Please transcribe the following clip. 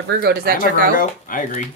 Virgo, does that check out? Virgo. I agree.